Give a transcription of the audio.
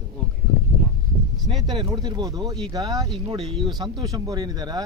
ಸ್ನೇಹಿತರೆ ನೋಡ್ತಿರ್ಬೋದು, ಈಗ ನೋಡಿ, ಈ ಸಂತೋಷ್ ಎಂಬುವರು ಏನಿದ್ದಾರೆ.